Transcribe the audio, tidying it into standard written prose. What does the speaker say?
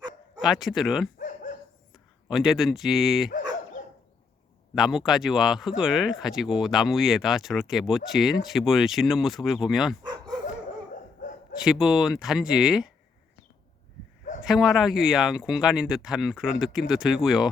까치들은 언제든지 나뭇가지와 흙을 가지고 나무 위에다 저렇게 멋진 집을 짓는 모습을 보면 집은 단지 생활하기 위한 공간인 듯한 그런 느낌도 들고요.